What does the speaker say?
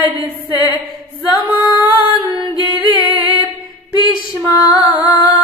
Zaman gelip pişman.